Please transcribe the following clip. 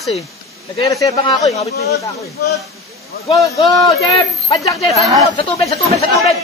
Eh. Nagre-reserva nga ako eh. Ngawit na hita ako eh. Go, go, Jeff! Padjak, Jeff! Sa tubig, sa tubig, sa tubig!